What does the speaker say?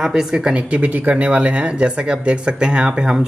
यहाँ पे इसके कनेक्टिविटी करने वाले हैं। जैसा कि आप देख सकते हैं यहाँ पे हम।